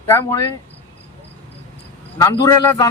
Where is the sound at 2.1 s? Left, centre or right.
Centre.